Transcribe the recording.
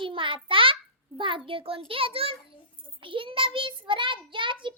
माता भाग्य कोणते अजून? हिंदवी स्वराज्याची.